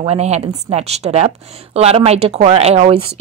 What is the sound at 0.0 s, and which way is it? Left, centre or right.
A woman's voice, right.